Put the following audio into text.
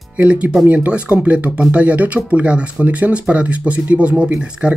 El equipamiento es completo, pantalla de 8 pulgadas, conexiones para dispositivos móviles, carga.